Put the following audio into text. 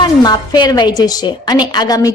ફેરવાઈ જશે અને આગામી